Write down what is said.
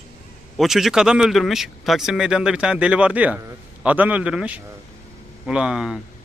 O çocuk adam öldürmüş. Taksim Meydanı'nda bir tane deli vardı ya. Evet. Adam öldürmüş. Evet. Ulan.